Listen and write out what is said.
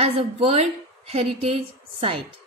As a World Heritage Site.